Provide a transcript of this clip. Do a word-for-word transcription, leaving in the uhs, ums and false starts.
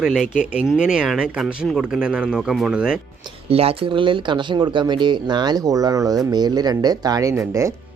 റിലേക്ക് എങ്ങനെയാണ് കണക്ഷൻ കൊടുക്കേണ്ടതെന്നാണ് നോക്കാൻ പോകുന്നത്. ലാച്ചിങ് റിലേയിൽ കണക്ഷൻ കൊടുക്കാൻ വേണ്ടി നാല് ഹോളാണുള്ളത്. മേളിൽ രണ്ട്, താഴെയും രണ്ട്.